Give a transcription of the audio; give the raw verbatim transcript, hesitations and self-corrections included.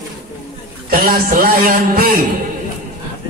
Kelas Lion B.